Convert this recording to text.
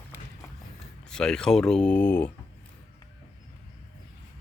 ใส่เข้ารู